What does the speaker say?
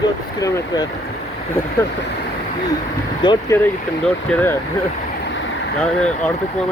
400 kilometre. 4 kere gittim, 4 kere. Yani artık bana